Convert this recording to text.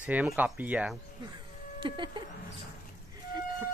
Same copy I.